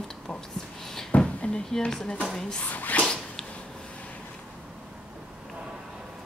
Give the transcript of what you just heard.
Box. And here's the database.